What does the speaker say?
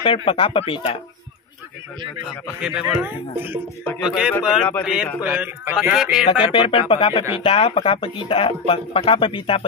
पेड़ पका पपीता। पके पेड़ पर पके पेड़ पर पका पपीता, पका पपीता, पका पपीता।